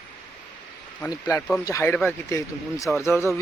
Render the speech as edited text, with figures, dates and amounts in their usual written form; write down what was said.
आणि प्लॅटफॉर्मची हाईट बघा किती आहे इथून उंचावर, जवळजवळ.